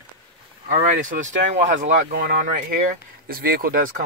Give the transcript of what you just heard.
Alrighty, so the steering wheel has a lot going on right here. This vehicle does come